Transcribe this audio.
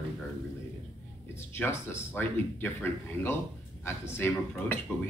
Very, very related. It's just a slightly different angle at the same approach, but we